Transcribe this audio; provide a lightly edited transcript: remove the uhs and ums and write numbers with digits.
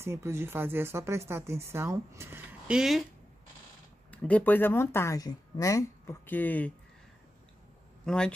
Simples de fazer, é só prestar atenção. E depois a montagem, né? Porque não é.